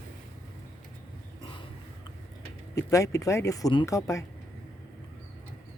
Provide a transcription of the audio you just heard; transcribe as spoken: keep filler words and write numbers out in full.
ปิดไว้ปิดไว้เดี๋ยวฝุ่นมันเข้าไป